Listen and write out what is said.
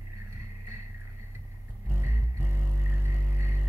(no speech)